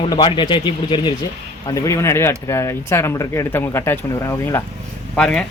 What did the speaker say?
உள்ள பாடி டச் ஆகி தீ பிடிச்சி எரிஞ்சிருச்சு. அந்த வீடியோ வந்து இடையில இன்ஸ்டாகிராமில் இருக்க எடுத்து உங்களுக்கு அட்டாச் பண்ணி விடுறேன், ஓகேங்களா? பாருங்கள்.